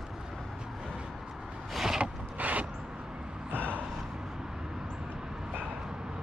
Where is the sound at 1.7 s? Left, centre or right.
Centre.